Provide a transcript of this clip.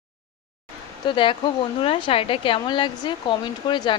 তো দেখো বন্ধুরা, শাড়িটা কেমন লাগছে কমেন্ট করে জানিও।